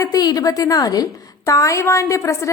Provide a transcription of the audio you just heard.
2024-ൽ തായ്വാന്റെ president.